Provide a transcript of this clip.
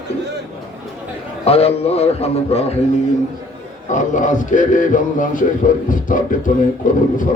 আয় আল্লাহ আরহামুর রাহিমিন, আল্লাহ, আজকের এই রমজান শরীফের ইফতারকে তুমি কবুল।